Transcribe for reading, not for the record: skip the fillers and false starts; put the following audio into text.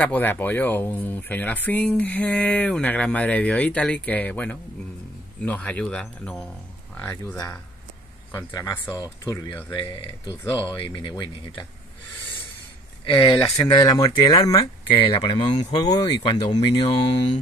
De apoyo, un sueño la Finge, una gran madre de Dios Italy, que bueno, nos ayuda contra mazos turbios de tus dos y mini winnies y tal. La senda de la muerte y el alma, que la ponemos en un juego y cuando un minion